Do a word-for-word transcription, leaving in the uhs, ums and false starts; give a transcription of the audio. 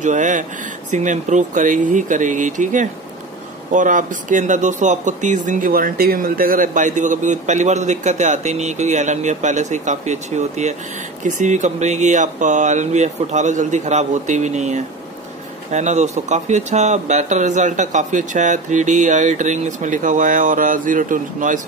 जो है signal improve करेगी ही करेगी, ठीक है। और आप इसके अंदर दोस्तों आपको तीस दिन की वारंटी भी मिलती है। अगर बाई the कभी पहली बार तो दिक्कतें आती नहीं है, क्योंकि L N B F पहले से ही काफ़ी अच्छी होती है। किसी भी कंपनी की आप L N B F उठा लो, जल्दी ख़राब होती भी नहीं है, है ना दोस्तों। काफ़ी अच्छा बेटर रिजल्ट है, काफ़ी अच्छा है। Three D I ring इसमें लिखा हुआ है और zero to noise.